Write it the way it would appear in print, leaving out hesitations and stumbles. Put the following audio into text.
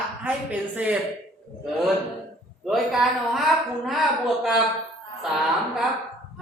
ให้เป็นเศษเกิน โดยการเอา5คูณ5บวกกับ3ครับ